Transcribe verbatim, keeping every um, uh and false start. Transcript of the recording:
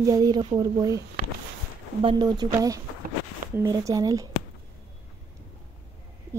Zero four boy बंद हो चुका है मेरा चैनल।